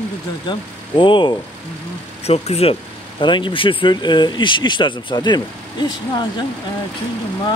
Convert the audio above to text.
Bitirdim. Oo. Çok güzel. Herhangi bir şey söyle, iş lazım sana değil mi? İş lazım çünkü.